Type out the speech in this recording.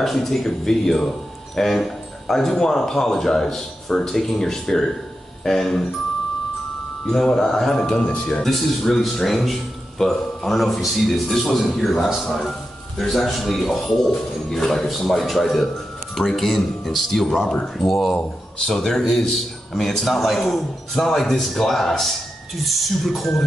Actually take a video, and I do want to apologize for taking your spirit. And you know what? I haven't done this yet. This is really strange, but I don't know if you see this. This wasn't here last time. There's actually a hole in here, like if somebody tried to break in and steal Robert. Whoa. So there is, I mean, it's not like this glass. Dude, it's super cold.